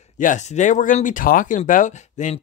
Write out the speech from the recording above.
Yes, today we're going to be talking about the